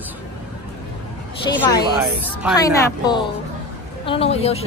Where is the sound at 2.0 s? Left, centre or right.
Centre.